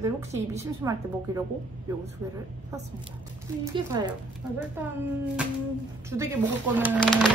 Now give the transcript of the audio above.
혹시 입이 심심할 때 먹이려고 요거 두 개를 샀습니다. 이게 다예요. 그래서 일단 주되게 먹을 거는.